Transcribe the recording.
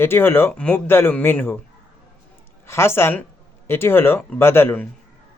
এটি হলো মুবদালুম মিনহু। হাসান এটি হলো বাদালুন।